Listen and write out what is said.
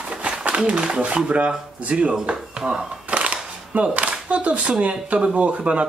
I mikrofibra z Reloadem. Aha. No to w sumie to by było chyba na